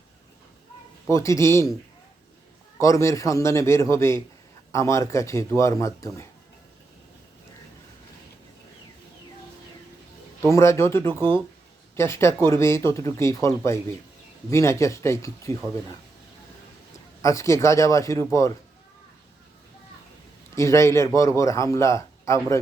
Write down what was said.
প্রতিদিন কর্মের সন্ধানে বের হবে আমার কাছে দোয়ার মাধ্যমে। তোমরা যতটুকু চেষ্টা করবে ততটুকুই ফল পাইবে, বিনা চেষ্টায় কিচ্ছুই হবে না। আজকে গাজাবাসীর উপর ইসরায়েলের বর্বর হামলা আমরা।